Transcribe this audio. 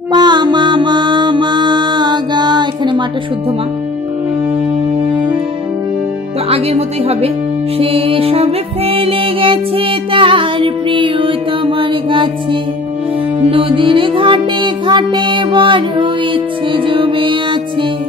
পা মা মা মা গা, এখানে মাটা শুদ্ধ মা, তো আগের মতোই হবে। সে সব ফেলে গেছে তার প্রিয়তমার কাছে, নদীর ঘাটে ঘাটে বড় ইচ্ছে জমে আছে।